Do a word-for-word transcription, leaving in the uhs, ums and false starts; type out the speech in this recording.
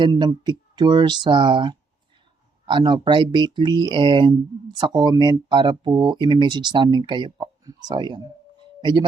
Ng picture sa ano privately and sa comment para po i-message namin kayo po. So, yun. Medyo.